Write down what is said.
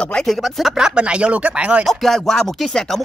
Tục lấy thêm cái bánh xích lắp ráp bên này vô luôn các bạn ơi. Ok, qua một chiếc xe cẩu.